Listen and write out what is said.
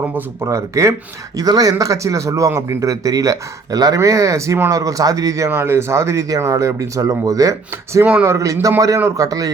ரொம்ப சூப்பராக இருக்குது. இதெல்லாம் எந்த கட்சியில் சொல்லுவாங்க அப்படின்றது தெரியல. எல்லாருமே சீமான் அவர்கள் சாதி ரீதியான ஆள், சாதி ரீதியான ஆள் அப்படின்னு சொல்லும்போது சீமான் அவர்கள் இந்த மாதிரியான ஒரு கட்டளை.